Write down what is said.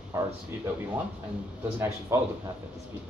our speed that we want, and does it actually follow the path at the speed